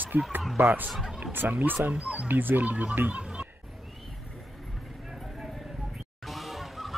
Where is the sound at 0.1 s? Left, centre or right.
Right.